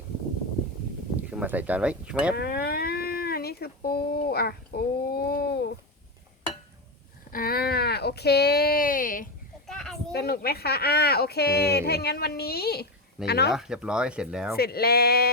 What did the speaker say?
ขึ้นมาใส่จานไว้แชบ นี่คือปู อ่ะ ปู โอเค แล้วก็อันนี้ สนุกไหมคะ โอเค ถ้างั้นวันนี้ นี่ อ่ะเนาะ นะเรียบร้อยเสร็จแล้ว เสร็จแล้